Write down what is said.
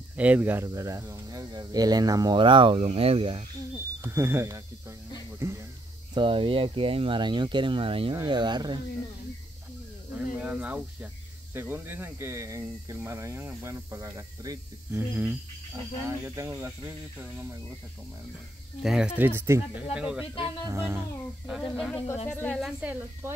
Edgar, ¿verdad? Don Edgar. El enamorado, don Edgar. Aquí todavía no lo tiene. Todavía aquí hay marañón, quieren marañón y agarre. A mí me da náusea. Según dicen que el marañón es bueno para la gastritis. Ajá, yo tengo gastritis, pero no me gusta comerlo. ¿Tienes gastritis, Tim? Yo sí tengo gastritis. No es bueno, no es bueno cocerla delante de los pollos.